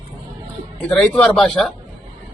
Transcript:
ఇది రైతువారి భాష.